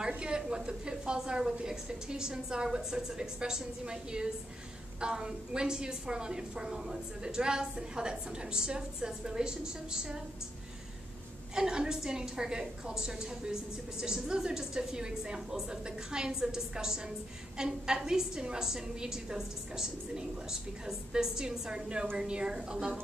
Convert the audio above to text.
Market, what the pitfalls are, what the expectations are, what sorts of expressions you might use, when to use formal and informal modes of address, and how that sometimes shifts as relationships shift, and understanding target culture, taboos, and superstitions. Those are just a few examples of the kinds of discussions, and at least in Russian, we do those discussions in English because the students are nowhere near a level.